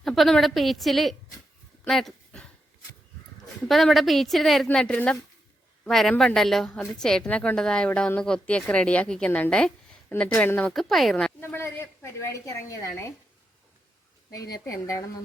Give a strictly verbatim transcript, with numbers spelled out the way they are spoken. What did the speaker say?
അപ്പോൾ നമ്മുടെ പീച്ചിൽ അപ്പോൾ നമ്മുടെ പീച്ചിൽ നേരത്തെ നട്ടിരുന്ന വരമ്പുണ്ടല്ലോ, അത് ചേട്ടനെ കൊണ്ടതാ ഇവിടെ ഒന്ന് കൊത്തിയൊക്കെ റെഡിയാക്കിക്കുന്നുണ്ടേ. എന്നിട്ട് വേണം നമുക്ക് പയർ. നമ്മളൊരു പരിപാടിക്ക് ഇറങ്ങിയതാണേ. ഇതിനകത്ത് എന്താണെന്ന്.